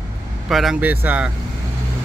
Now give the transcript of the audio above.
ปาดังเบซา